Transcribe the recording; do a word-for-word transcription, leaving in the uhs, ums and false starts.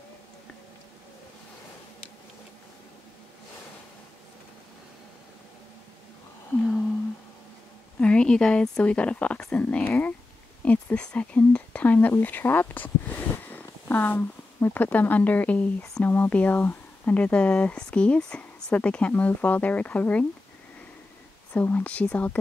No. All right, you guys, so we got a fox in there. It's the second time that we've trapped. Um, we put them under a snowmobile, under the skis, so that they can't move while they're recovering. So once she's all good,